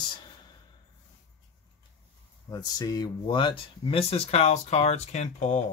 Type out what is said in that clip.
Let's see what Mrs. Kyle's cards can pull.